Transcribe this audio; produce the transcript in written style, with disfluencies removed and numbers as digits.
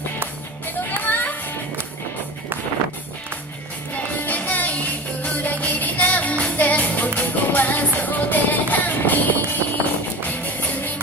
ありがとうございます。何気ない裏切りなんて男は想定範囲。